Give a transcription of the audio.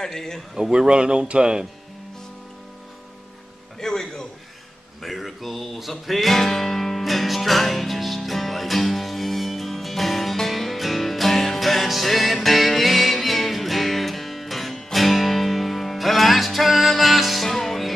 Oh, we're running on time. Here we go. Miracles appear in the strangest of places, and fancy meeting you here. The last time I saw you.